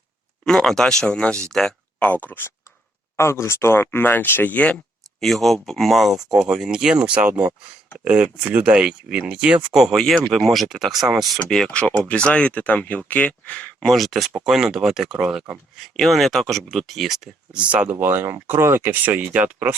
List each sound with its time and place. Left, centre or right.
0.4 s speech: centre; by 2.5 s left
3.2 s speech: left; by 4.8 s centre
5.2 s speech: centre
9.7 s speech: centre
11.7 s speech: centre
13.7 s speech: centre
15.8 s speech: centre
17.5 s speech: centre
18.0 s speech: right